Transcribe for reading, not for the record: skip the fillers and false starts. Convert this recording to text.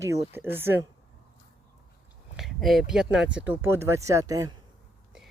Період з 15 по 20.